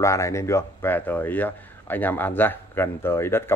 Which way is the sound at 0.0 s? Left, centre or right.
Centre.